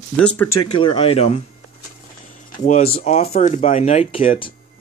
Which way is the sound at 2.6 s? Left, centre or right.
Left.